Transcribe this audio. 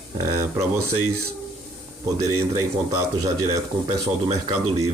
Para vocês poderem entrar em contato já direto com o pessoal do Mercado Livre.